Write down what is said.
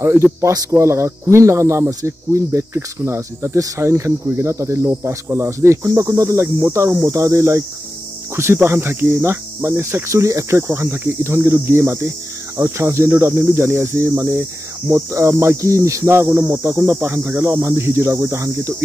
Aru etu pass kura laga queen laga naam ase Queen Beatrix kuna ase. Tate sign khan kuri kena tate law pass kura laga ase de. Kunba kunba tu like mota aru mota de like khushi pa khan thake na, mane sexually attract hua khan thake, etu khan ke tu gay mate. Aru transgender tu apni bi jani ase, mane maiki nishina kono mota kunba pa khan thake lo, ami khan bi hijira koi tahan ke to.